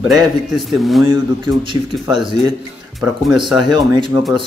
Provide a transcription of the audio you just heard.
Breve testemunho do que eu tive que fazer para começar realmente meu processo.